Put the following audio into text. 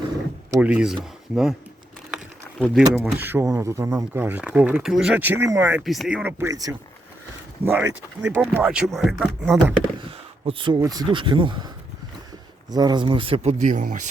Полізу, да? Подивимось, що воно тут нам каже. Коврики лежать чи немає після європейців. Навіть не побачу навіть. Надо отсовувати сідушки, ну зараз ми все подивимось.